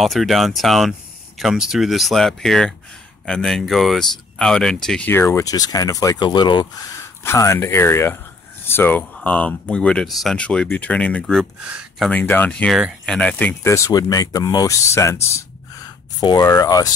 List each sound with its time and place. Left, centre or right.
0.0 s speech: centre